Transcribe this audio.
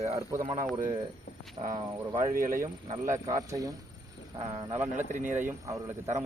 அற்புதமான ஒரு வாழ்வியலையும் நல்ல காற்றையும் நல்ல நிலத்தடி நீரையும் அவர்களுக்கு தர.